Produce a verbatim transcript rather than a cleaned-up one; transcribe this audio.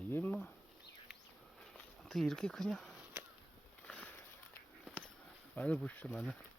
이게 뭐 어떻게 이렇게 크냐? 마늘 보십시오, 마늘.